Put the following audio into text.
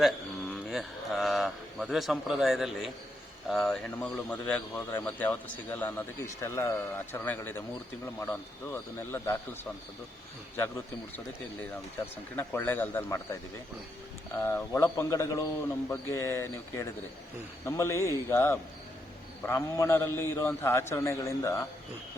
ಮದುವೆ ಸಂಪ್ರದಾಯದಲ್ಲಿ ಹೆಣ್ಮಗಳು ಮದುವೆಯಾಗಿ ಹೋದರೆ ಮತ್ತೆ ಯಾವತ್ತೂ ಸಿಗಲ್ಲ ಅನ್ನೋದಕ್ಕೆ ಇಷ್ಟೆಲ್ಲ ಆಚರಣೆಗಳಿದೆ. 3 ತಿಂಗಳು ಮಾಡುವಂಥದ್ದು, ಅದನ್ನೆಲ್ಲ ದಾಖಲಿಸುವಂಥದ್ದು, ಜಾಗೃತಿ ಮೂಡಿಸೋದಕ್ಕೆ ಇಲ್ಲಿ ನಾವು ವಿಚಾರ ಸಂಕಿರಣ ಕೊಳ್ಳೇಗಾಲದಲ್ಲಿ ಮಾಡ್ತಾ ಇದ್ದೀವಿ. ಒಳ ಪಂಗಡಗಳು ನಮ್ಮ ಬಗ್ಗೆ ನೀವು ಕೇಳಿದ್ರಿ. ನಮ್ಮಲ್ಲಿ ಈಗ ಬ್ರಾಹ್ಮಣರಲ್ಲಿ ಇರುವಂಥ ಆಚರಣೆಗಳಿಂದ.